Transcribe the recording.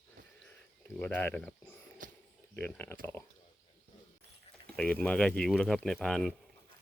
ถือว่าได้นะครับ เดินหาต่อ ตื่นมาก็หิวแล้วครับในพาน